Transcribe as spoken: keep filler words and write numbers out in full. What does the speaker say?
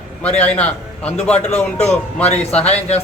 మరి ఆయన అందుబాటులో ఉంటూ మరి సహాయం చేస్తారు.